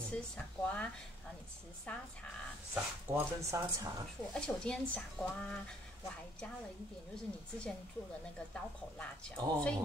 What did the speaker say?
吃傻瓜，然后你吃沙茶。傻瓜跟沙茶。没错，而且我今天傻瓜，我还加了一点，就是你之前做的那个刀口辣椒，所以。